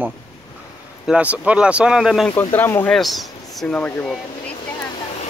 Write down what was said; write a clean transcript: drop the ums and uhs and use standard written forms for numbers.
Por la zona donde nos encontramos es, si no me equivoco.